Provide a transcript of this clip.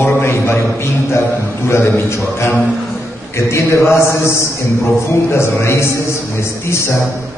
Y variopinta cultura de Michoacán, que tiene bases en profundas raíces mestiza.